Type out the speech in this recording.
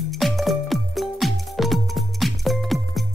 (no speech)